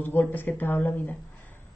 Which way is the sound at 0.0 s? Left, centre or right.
Left.